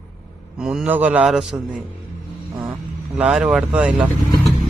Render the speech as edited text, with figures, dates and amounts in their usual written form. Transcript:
ముందు ఒక లారీ వస్తుంది. లారీ పడుతుందా ఇలా?